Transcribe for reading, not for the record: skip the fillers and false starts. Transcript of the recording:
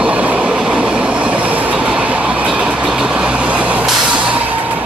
(no speech)